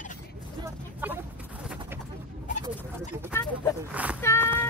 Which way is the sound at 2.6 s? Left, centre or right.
Centre.